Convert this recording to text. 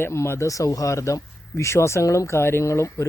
മതസൗഹാർദ്ദം, വിശ്വാസങ്ങളും കാര്യങ്ങളും ഒരു.